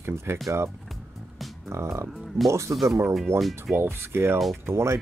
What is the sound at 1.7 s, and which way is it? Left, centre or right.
Speech, right.